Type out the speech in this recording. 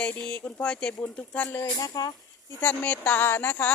ดี คุณพ่อใจบุญทุกท่านเลยนะคะ ที่ท่านเมตตานะคะ